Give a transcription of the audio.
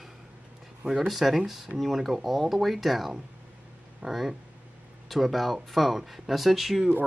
You want to go to settings, and you want to go all the way down, all right, to about phone. Now, since you